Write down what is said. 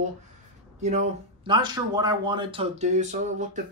You know, not sure what I wanted to do, so I looked at